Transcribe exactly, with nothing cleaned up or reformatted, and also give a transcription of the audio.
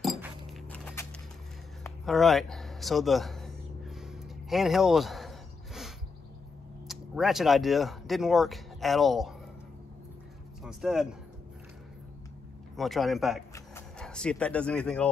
All right, so the handheld ratchet idea didn't work at all. So instead, I'm gonna try an impact, see if that does anything at all.